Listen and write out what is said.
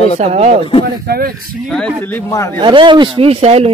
Slip मार दिया। अरे वो स्पीड से आइल।